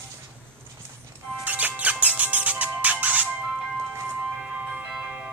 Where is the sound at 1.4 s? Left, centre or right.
Right.